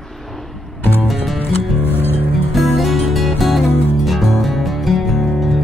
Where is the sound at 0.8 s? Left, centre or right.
Left.